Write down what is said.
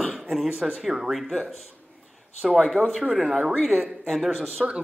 And he says, here, read this. So I go through it and I read it, and there's a certain